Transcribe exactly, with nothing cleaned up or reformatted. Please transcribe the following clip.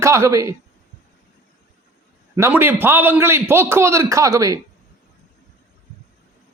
காகவே, நம்முடைய பாவங்களை போக்குவதற்காகவே.